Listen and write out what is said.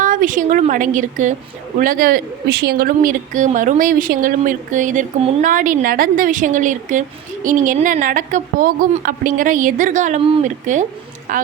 விஷயங்களும் அடங்கியிருக்கு. உலக விஷயங்களும் இருக்குது, மறுமை விஷயங்களும் இருக்குது, இதற்கு முன்னாடி நடந்த விஷயங்கள் இருக்குது, இனி என்ன நடக்க போகும் அப்படிங்கிற எதிர்காலமும் இருக்குது.